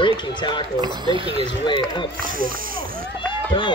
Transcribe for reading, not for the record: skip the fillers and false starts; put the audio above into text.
Breaking tackles, making his way up to about